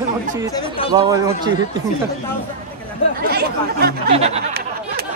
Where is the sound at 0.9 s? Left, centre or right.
Centre.